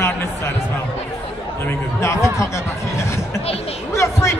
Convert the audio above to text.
Around this side as well. There we go. No, I think I'll go back here. We got three.